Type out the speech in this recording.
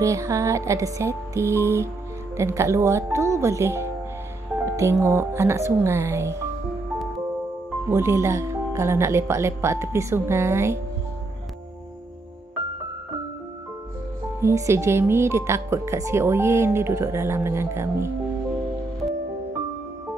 Rehat, ada setting dan kat luar tu boleh tengok anak sungai. Bolehlah kalau nak lepak-lepak tepi sungai. Ni si Jamie dia takut kat si Oyen, dia duduk dalam dengan kami.